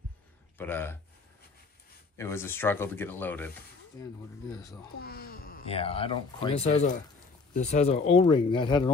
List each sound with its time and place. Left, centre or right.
0.6 s speech: centre
2.1 s speech: centre
5.0 s speech: left
5.7 s speech: centre